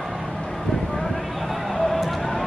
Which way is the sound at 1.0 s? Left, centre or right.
Centre.